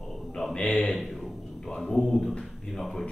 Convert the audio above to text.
O dó médio, o dó agudo, vira um